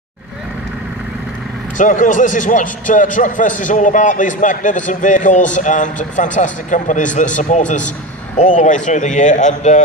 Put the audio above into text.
So, of course, this is what Truckfest is all about, these magnificent vehicles and fantastic companies that support us all the way through the year. And